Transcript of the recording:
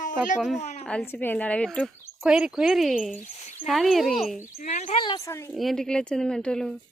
పాపం అలసిపోయింది. అడవిట్టు కొయ్యరి కొయ్యరి కానీ ఏంటికి వచ్చింది మెంటలు.